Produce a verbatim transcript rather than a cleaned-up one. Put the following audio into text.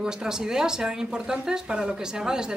Vuestras ideas sean importantes para lo que se haga desde